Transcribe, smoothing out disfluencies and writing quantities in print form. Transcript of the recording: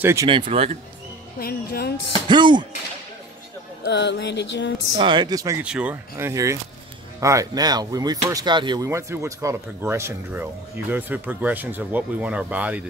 State your name for the record. Landon Jones. Who? Landon Jones. All right, just making sure. I hear you. All right, now, when we first got here, we went through what's called a progression drill. You go through progressions of what we want our body to